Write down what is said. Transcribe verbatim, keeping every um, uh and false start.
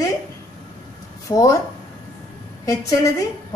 Four, H என்னது?